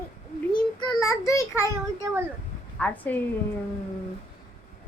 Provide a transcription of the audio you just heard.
ভীম তো লাড্ডুই খায়, উল্টে বলো। আর সেই।